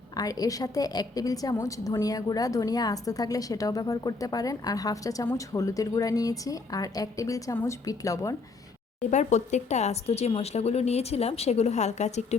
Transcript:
আর এর সাথে 1 টেবিল চামচ ধনিয়া গুঁড়া, ধনিয়া আস্ত থাকলে সেটাও ব্যবহার করতে পারেন। আর হাফ চা চামচ হলুদের গুঁড়া নিয়েছি, আর 1 টেবিল চামচ বিট লবণ। এবার প্রত্যেকটা আস্ত যে মশলাগুলো নিয়েছিলাম সেগুলো হালকা একটু।